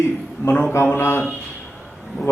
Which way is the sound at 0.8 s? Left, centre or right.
Left.